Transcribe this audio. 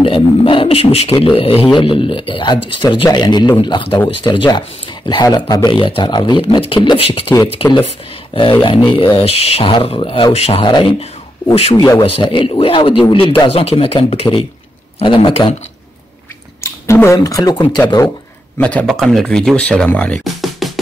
مش مشكل، هي عاد استرجاع يعني اللون الأخضر واسترجاع الحالة الطبيعية تاع الأرضية ما تكلفش كثير، تكلف يعني شهر أو شهرين وشوية وسائل ويعاود يولي ال gazon كما كان بكري. هذا ما كان. المهم خلوكم تتابعوا ما تبقى من الفيديو، والسلام عليكم.